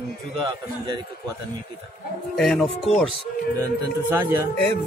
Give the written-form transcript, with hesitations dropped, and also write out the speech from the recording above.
Juga akan menjadi kekuatannya kita. And of course, Dan tentu saja,